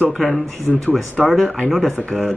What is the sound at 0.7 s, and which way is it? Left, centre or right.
Speech, right.